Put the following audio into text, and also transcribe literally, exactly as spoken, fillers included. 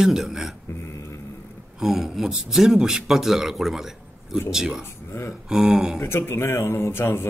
んだよね。うん。うん、もう全部引っ張ってたから、これまで。ウッチーは。うん。で、ちょっとね、あの、チャンス。